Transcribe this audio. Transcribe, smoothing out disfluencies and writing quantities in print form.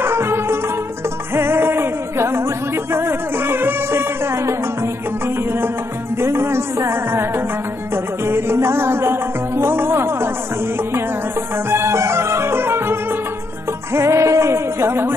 Hei, gambus dipetik serta nyanyi gembira, dengan syaratnya teriring nada, wallah asiknya sama. Hei, gambus.